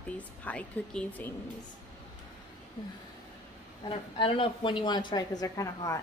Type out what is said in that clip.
These pie cookie things. I don't know if when you want to try because they're kind of hot.